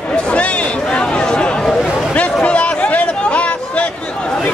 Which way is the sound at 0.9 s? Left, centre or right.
Left.